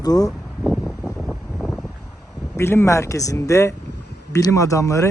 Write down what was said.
Bilim merkezinde bilim adamları.